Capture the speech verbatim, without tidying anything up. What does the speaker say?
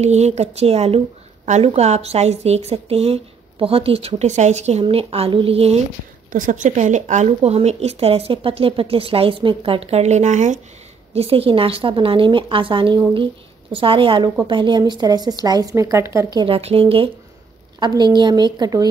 लिए हैं कच्चे आलू। आलू का आप साइज़ देख सकते हैं, बहुत ही छोटे साइज़ के हमने आलू लिए हैं। तो सबसे पहले आलू को हमें इस तरह से पतले पतले स्लाइस में कट कर लेना है, जिससे कि नाश्ता बनाने में आसानी होगी। तो सारे आलू को पहले हम इस तरह से स्लाइस में कट करके रख लेंगे। अब लेंगे हम एक कटोरी।